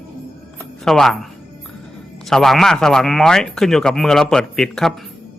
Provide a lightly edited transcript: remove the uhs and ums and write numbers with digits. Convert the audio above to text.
สว่าง สว่างมากสว่างน้อยขึ้นอยู่กับมือเราเปิดปิดครับ